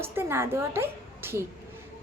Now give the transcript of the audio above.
না দেওয়াটাই ঠিক।